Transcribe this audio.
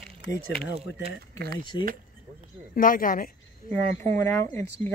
Need some help with that? Can I see it? No, I got it. You want to pull it out? You